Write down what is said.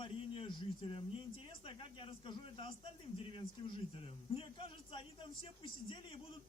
Жителя. Мне интересно, как я расскажу это остальным деревенским жителям. Мне кажется, они там все посидели и будут.